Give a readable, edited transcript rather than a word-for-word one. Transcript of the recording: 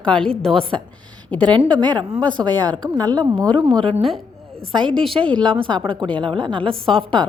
தக்காளி தோசை. இது ரெண்டுமே ரொம்ப சுவையாக இருக்கும். நல்ல மொறு மொறுன்னு சைட் டிஷ்ஷே இல்லாமல் சாப்பிடக்கூடிய அளவில் நல்லா சாஃப்டாக இருக்கும்.